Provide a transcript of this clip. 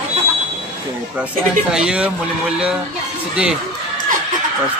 Okay, perasaan saya mula-mula sedih. Lepas